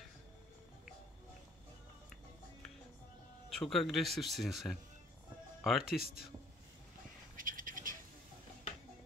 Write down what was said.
Çok agresifsin sen. Artist.